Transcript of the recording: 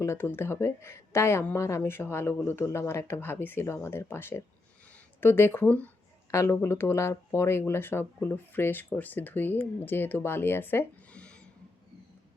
তুলতে হবে। তাই আম্মা আর আমি সহ আলুগুলো তুললাম, আর একটা ভাবি ছিল আমাদের পাশের। তো দেখুন আলুগুলো তোলার পরে এগুলো সবগুলো ফ্রেশ করছি ধুয়ে, যেহেতু বালি আছে।